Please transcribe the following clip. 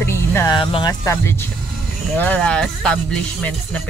Na mga establishments na.